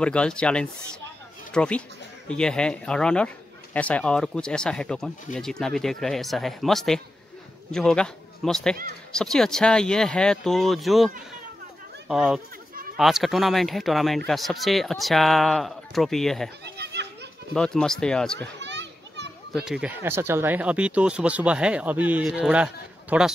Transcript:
Girl challenge trophy ये है runner ऐसा है, और कुछ ऐसा है टोकन, ये जितना भी देख रहे हैं ऐसा है, मस्त है, जो होगा मस्त है। सबसे अच्छा ये है तो जो आज का टूर्नामेंट है, टूर्नामेंट का सबसे अच्छा ट्रॉफी ये है, बहुत मस्त है आज का। तो ठीक है, ऐसा चल रहा है। अभी तो सुबह सुबह है, अभी थोड़ा थोड़ा।